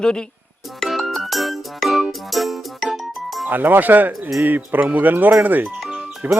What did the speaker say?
അല്ല മാഷെ, ഈ പ്രമുഖൻ എന്ന് പറയണതേ ഇപ്പൊ.